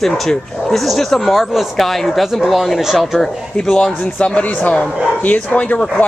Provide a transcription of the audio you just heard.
Him to. This is just a marvelous guy who doesn't belong in a shelter. He belongs in somebody's home. He is going to require.